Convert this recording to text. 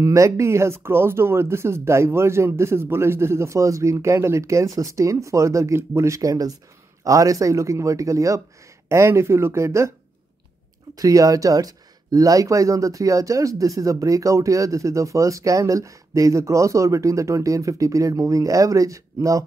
MACD has crossed over. This is divergent. This is bullish. This is the first green candle. It can sustain further bullish candles. RSI looking vertically up. And if you look at the 3-hour charts, likewise on the 3-hour charts, this is a breakout here. This is the first candle. There is a crossover between the 20 and 50 period moving average. Now,